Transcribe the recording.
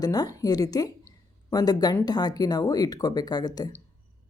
ಅದನ್ನು ಈ ರೀತಿ ಒಂದು ಗಂಟು ಹಾಕಿ ನಾವು ಇಟ್ಕೋಬೇಕಾಗತ್ತೆ.